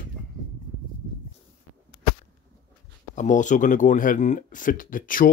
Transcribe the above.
I'm also going to go ahead and fit the choke.